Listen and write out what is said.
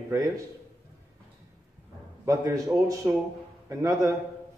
Prayers. But there is also another